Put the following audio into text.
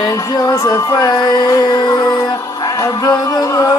Se fue.